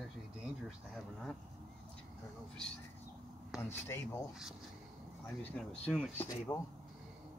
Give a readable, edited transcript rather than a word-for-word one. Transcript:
Actually dangerous to have or not. I don't know if it's unstable. I'm just going to assume it's stable.